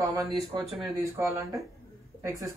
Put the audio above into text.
Common తీసుకోవచ్చు మీరు తీసుకోవాలంటే. ఎక్స్.